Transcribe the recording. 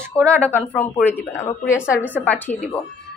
করে order confirm করে দিবেন, আমরা কুরিয়ার সার্ভিসে পাঠিয়ে দিব।